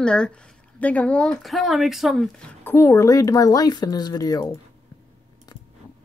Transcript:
There, I'm thinking, well, I kind of want to make something cool related to my life in this video.